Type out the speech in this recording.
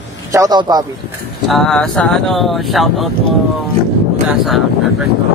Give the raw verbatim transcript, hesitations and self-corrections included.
Shout out, Papi. Ah, sa ano, shout out ko muna sa girlfriend ko.